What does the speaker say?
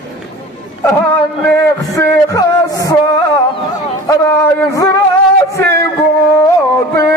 Hanni xsi xaṣṣa, ra yeẓra si guḍi.